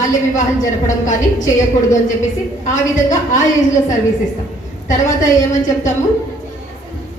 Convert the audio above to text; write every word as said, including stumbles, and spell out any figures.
బాల్య వివాహం జరపడం కానీ చేయకూడదు అని చెప్పేసి ఆ విధంగా ఆ ఏజ్లో సర్వీస్ ఇస్తాం. తర్వాత ఏమని చెప్తాము?